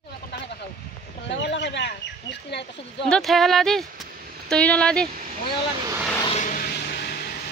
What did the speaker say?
Do thai hala di. Tui no la di.